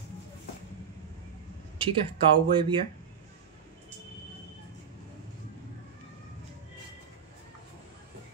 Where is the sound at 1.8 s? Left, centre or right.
Centre.